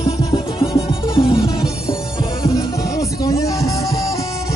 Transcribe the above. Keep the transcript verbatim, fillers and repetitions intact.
Vamos, compañeros.